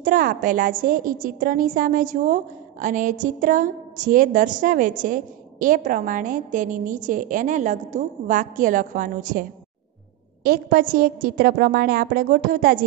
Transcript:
ચિત્ર આપેલા છે, એ ચિત્રની સામે જુઓ અને એ ચિત્ર જે દર્શાવે છે એ પ્રમાણે તેની નીચે એને લગતું વાક્ય લખવાનું છે. એક પછી એક ચિત્ર પ્રમાણે આપણે ગોઠવતા જઈએ.